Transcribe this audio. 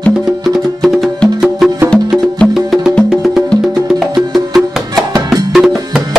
(no speech)